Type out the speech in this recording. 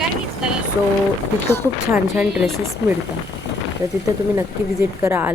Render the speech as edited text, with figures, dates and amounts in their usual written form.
So तिथं खूप छान छान ड्रेसेस मिळतात, तर तिथं तुम्ही नक्की विजिट करा.